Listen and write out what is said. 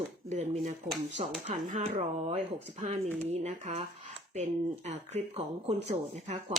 เดือนมีนาคม 2565 นี้นะคะ เป็นคลิปของคนโสดนะคะความ